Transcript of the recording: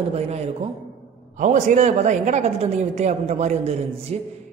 வந்து பார்த்திங்கன்னா இருக்கும். அவங்க செய்கிறத பார்த்தா எங்கடா கற்றுட்டு வந்தீங்க வித்தை அப்படின்ற மாதிரி வந்து இருந்துச்சு.